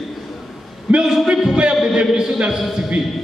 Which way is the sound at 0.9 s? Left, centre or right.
Right.